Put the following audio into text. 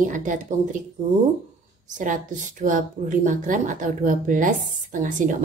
Ada tepung terigu 125 gram atau 12,5 sendok.